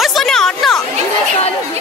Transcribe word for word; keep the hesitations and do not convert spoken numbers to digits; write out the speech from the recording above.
Sonia हट्न।